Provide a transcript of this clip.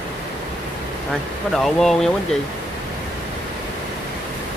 Đây, có độ vô nha quý anh chị.